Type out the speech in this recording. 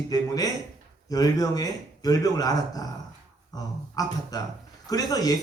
때문에 열병을 앓았다. 아팠다. 그래서 예수